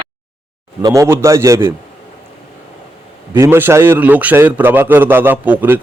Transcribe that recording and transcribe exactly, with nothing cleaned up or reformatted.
नमो बुद्धाय, जय भीम. भीमशाहीर, लोकशाहीर प्रभाकर दादा पोखरे.